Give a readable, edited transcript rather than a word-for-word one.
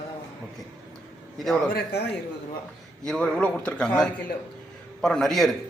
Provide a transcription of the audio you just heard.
Okay, இது எவ்வளோ? அவரைக்காய் 20 ரூபா. 20 இவ்வளோ கொடுத்துருக்காங்க. 1 கிலோ. பரவாயில்ல, நிறைய இருக்குது.